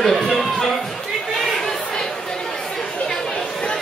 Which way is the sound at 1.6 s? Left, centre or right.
Centre.